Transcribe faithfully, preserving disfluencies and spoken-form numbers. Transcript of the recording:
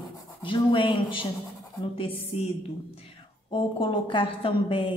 diluente no tecido, ou colocar também.